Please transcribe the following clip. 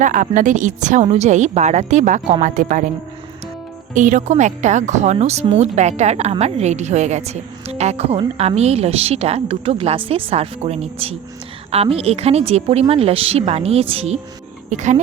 আপনাদের ইচ্ছা অনুযায়ী বাড়াতে বা কমাতে পারেন। এইরকম একটা ঘন স্মুথ ব্যাটার আমার রেডি হয়ে গেছে। এখন আমি এই লস্যিটা দুটো গ্লাসে সার্ভ করে নিচ্ছি। আমি এখানে যে পরিমাণ লস্যি বানিয়েছি, এখানে